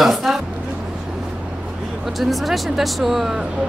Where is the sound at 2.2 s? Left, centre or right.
Centre.